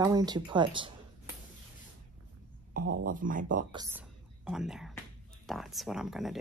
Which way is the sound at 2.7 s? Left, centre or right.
Right.